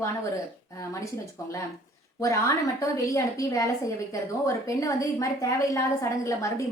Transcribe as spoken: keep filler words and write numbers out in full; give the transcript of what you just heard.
ஒரு அஹ், மனுஷன் வச்சுக்கோங்களேன். ஒரு ஆணை மட்டும் வெளியே அனுப்பி வேலை செய்ய வைக்கிறதும், ஒரு பெண்ணை வந்து இது மாதிரி தேவையில்லாத சடங்குகளை மறுபடியும்.